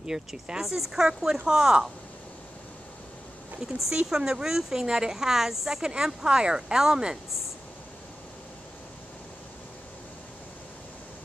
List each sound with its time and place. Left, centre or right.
0.0 s a woman's voice: centre
3.6 s a woman's voice: centre